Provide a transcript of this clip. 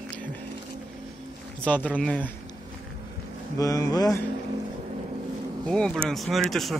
Задранные BMW. О, блин, смотрите, что.